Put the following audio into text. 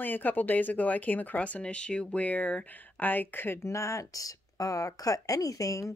A couple days ago, I came across an issue where I could not cut anything.